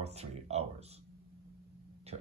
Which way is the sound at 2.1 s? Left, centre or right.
Right.